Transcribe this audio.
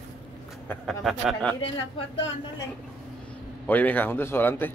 Vamos a salir en la foto, ándale. Oye, mija, un desodorante.